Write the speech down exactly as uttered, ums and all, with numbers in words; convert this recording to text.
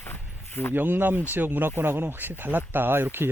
그 영남 지역 문화권하고는 확실히 달랐다, 이렇게.